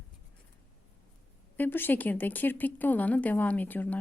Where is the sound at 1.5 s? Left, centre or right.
Centre.